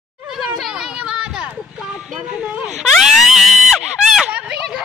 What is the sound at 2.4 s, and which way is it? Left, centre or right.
Baby cry, centre.